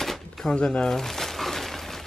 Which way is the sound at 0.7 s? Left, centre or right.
Centre.